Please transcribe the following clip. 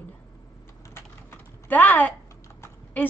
That is